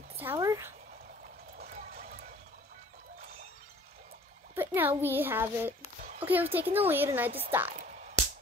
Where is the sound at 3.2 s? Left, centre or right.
Right.